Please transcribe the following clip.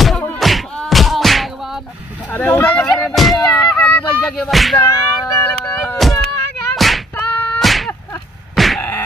भगवान। अरे उठा रे भैया, अरे भैया के भैया।